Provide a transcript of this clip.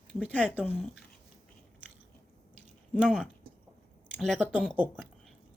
ไม่ใช่ตรง น่องอะ แล้วก็ตรงอกอะ